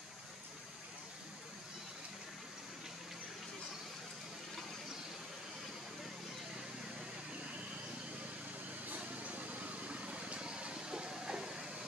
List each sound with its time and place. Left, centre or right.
9.2 s vehicle: right
10.8 s train: right